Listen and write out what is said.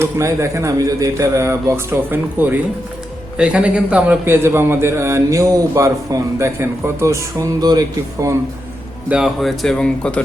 নাই। দেখেন, আমি যদি এটার বক্সটা ওপেন করি, এখানে কিন্তু আমরা পেয়ে যাবো আমাদের নিউ বার ফোন। দেখেন কত সুন্দর একটি ফোন দেওয়া হয়েছে এবং কত।